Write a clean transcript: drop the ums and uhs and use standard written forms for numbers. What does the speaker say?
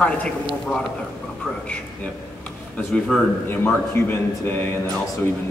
Try to take a more broad approach. Yep. As we've heard, Mark Cuban today, and then also even